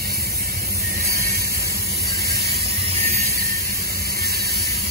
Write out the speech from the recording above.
(no speech)